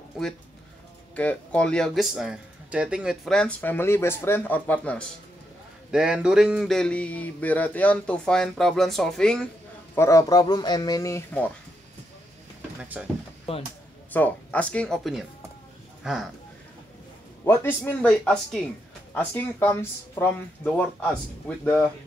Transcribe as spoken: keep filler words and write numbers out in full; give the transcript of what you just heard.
With colleagues, eh, chatting with friends, family, best friend, or partners. Then during deliberation to find problem solving for a problem and many more. Next slide. One. So, asking opinion. Huh. What is mean by asking? Asking comes from the word ask with the